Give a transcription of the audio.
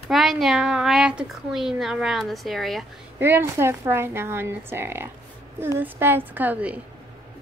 Right now, I have to clean around this area. You're gonna surf right now in this area. This bed's cozy.